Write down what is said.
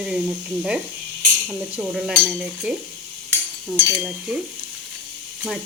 വീണിട്ടുണ്ട്. നല്ല ചൂടുള്ള എണ്ണയിലേക്ക് നമുക്ക് ഇളക്കി മാറ്റി.